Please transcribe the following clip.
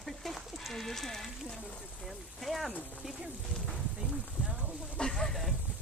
Those are Pam. Yeah. Those are Pam. Pam, keep your things down.